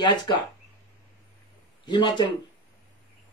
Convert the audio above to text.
याचिका हिमाचल।